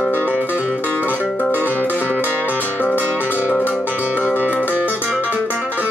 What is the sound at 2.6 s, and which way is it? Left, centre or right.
Music, left.